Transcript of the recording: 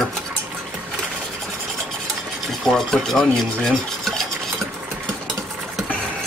Before I put the onions in.